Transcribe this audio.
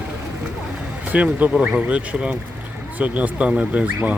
Всім доброго вечора. Сьогодні останній день змагань.